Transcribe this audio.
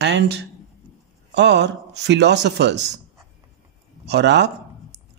And और philosophers, और आप।